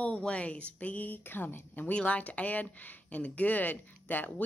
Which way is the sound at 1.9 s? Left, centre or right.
Left.